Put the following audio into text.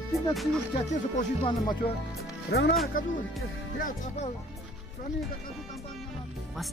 ཅིག་ན་ཅིག་ཅ་ཅེས་སུ་ཀོ་ཤིས་མ་ན་མ་ཅོ། རང་རང་ཀ་ཟུག་དེ་ཨ་ཙ་པ་རང་ནི་ཀ་ཟུག་ཏམ་པ་ཉ་ན།